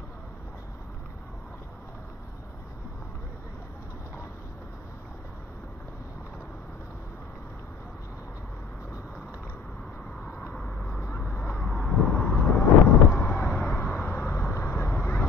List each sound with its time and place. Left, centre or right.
10.8 s vehicle: centre; by 13.4 s left
13.7 s vehicle: left